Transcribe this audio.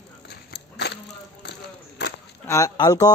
Alcohol.